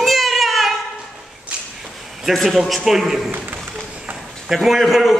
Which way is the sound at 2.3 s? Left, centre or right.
Centre.